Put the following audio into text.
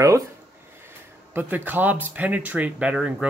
Growth, but the cobs penetrate better and grow.